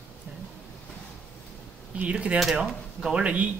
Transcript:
네. 이게 이렇게 돼야 돼요. 그러니까 원래 이